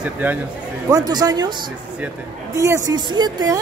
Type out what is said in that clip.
17 años. Sí. ¿Cuántos años? 17. 17.